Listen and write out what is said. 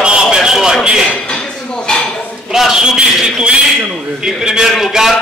Uma pessoa aqui para substituir, em primeiro lugar,